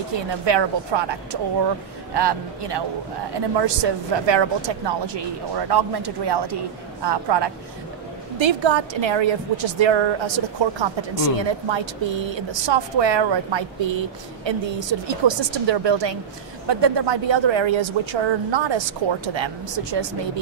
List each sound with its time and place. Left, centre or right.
0.5 s a woman's voice: right